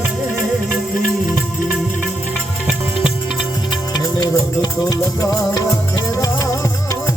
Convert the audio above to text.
એને રંગ તો લગાવ્યા.